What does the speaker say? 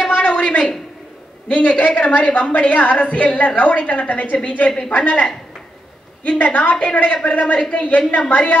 உரிமை. நீங்க கேக்குற மாதிரி வம்படியா அரசியல்ல ரவுடித்தனத்தை வச்சு பிஜேபி பண்ணல. இந்த நாட்டினுடைய பிரதமருக்கு என்ன மரியாதை?